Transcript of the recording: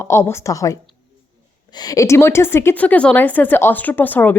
অৱস্থা হয়। ইতিমধ্যে চিকিৎসকে জনাইছে যে অস্ত্ৰোপচাৰ।